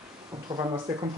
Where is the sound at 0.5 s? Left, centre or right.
Centre.